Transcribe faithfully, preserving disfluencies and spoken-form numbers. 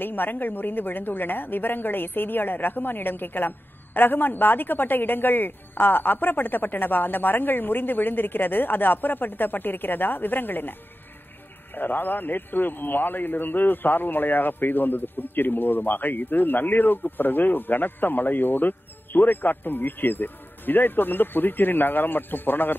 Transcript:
மரங்கள் முறிந்து விழுந்துள்ளன. விவரங்களை செய்தியாளர் ரகுமானிடம் கேட்கலாம். ரகுமான், பாதிக்கப்பட்ட இடங்கள் அப்புறப்படுத்தப்பட்டனவா? அந்த மரங்கள் முறிந்து விழுந்திருக்கிறது, அது அப்புறப்படுத்தப்பட்டிருக்கிறதா? விவரங்கள் என்ன? ராதா, நேற்று மாலையிலிருந்து சாரல் மழையாக பெய்து வந்தது புதுச்சேரி முழுவதுமாக. இது நள்ளிரவுக்கு பிறகு கனத்த மழையோடு சூறைக்காற்றும் வீசியது. இதைத் தொடர்ந்து புதுச்சேரி நகரம் மற்றும் புறநகர்